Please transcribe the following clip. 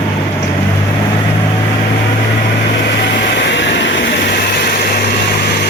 (no speech)